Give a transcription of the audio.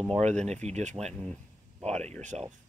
More than if you just went and bought it yourself.